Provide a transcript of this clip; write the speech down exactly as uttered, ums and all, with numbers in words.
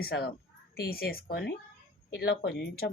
సగం తీసేసుకొని ఇలా కొంచెం.